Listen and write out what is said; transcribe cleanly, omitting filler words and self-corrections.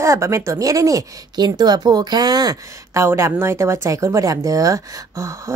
อ บ่แม่นตัวเมียเด้นี่ กินตัวผู้ค่ะ เต่าดำหน่อยแต่ว่าใจคนบ่ดำเด้อ โอ้